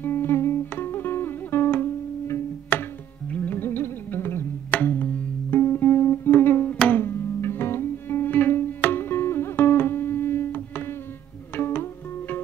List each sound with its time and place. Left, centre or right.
0.0 s music: left
2.7 s music: left
5.8 s music: left